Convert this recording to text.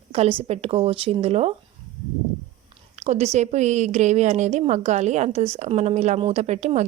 కలిసి పెట్టుకోవచ్చు. ఇందులో కొద్దిసేపు ఈ గ్రేవీ అనేది మగ్గాలి. అంత మనం ఇలా మూత పెట్టి.